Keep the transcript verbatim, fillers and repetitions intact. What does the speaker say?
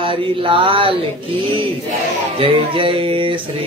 लाल की जय। जय श्री।